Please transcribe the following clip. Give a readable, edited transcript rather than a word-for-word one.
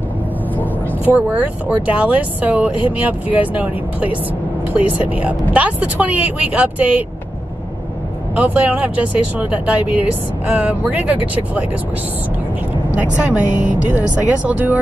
Fort Worth. Fort Worth or Dallas. So hit me up if you guys know any, please, please hit me up. That's the 28-week update. Hopefully I don't have gestational diabetes. We're gonna go get Chick-fil-A because we're starving. Next time I do this, I guess I'll do our